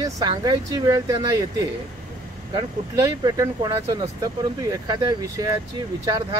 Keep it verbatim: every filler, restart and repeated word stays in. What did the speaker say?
सांगायची वेळ त्यांना येते, कारण कुठलंही पेटंट कोणाचं नसतं, परंतु एखाद्या विषयाची विचारधारा.